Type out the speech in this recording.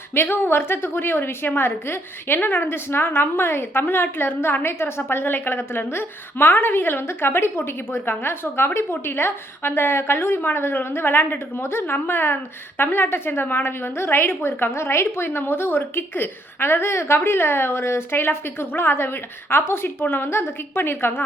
மிகவும் வருத்தத்துக்குரிய ஒரு விஷயமா இருக்குது. என்ன நடந்துச்சுன்னா, நம்ம தமிழ்நாட்டிலேருந்து அன்னை தெரசா பல்கலைக்கழகத்திலேருந்து மாணவிகள் வந்து கபடி போட்டிக்கு போயிருக்காங்க. ஸோ கபடி போட்டியில் அந்த கல்லூரி மாணவர்கள் வந்து விளையாண்டுட்டு இருக்கும்போது நம்ம தமிழ்நாட்டை சேர்ந்த மாணவி வந்து ரைடு போயிருக்காங்க. ரைடு போயிருந்த போது ஒரு கிக்கு, அதாவது கபடியில் ஒரு style of kick இருக்கும்ல, அதை ஆப்போசிட் பொண்ணை வந்து அந்த கிக் பண்ணியிருக்காங்க.